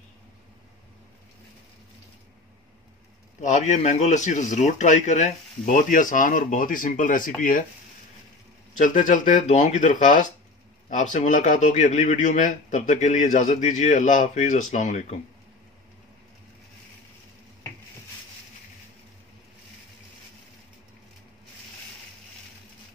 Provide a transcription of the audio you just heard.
तो आप ये मैंगो लस्सी ज़रूर ट्राई करें, बहुत ही आसान और बहुत ही सिंपल रेसिपी है। चलते चलते दुआओं की दरख्वास्त, आपसे मुलाकात होगी अगली वीडियो में, तब तक के लिए इजाज़त दीजिए। अल्लाह हाफिज़, अस्सलाम वालेकुम।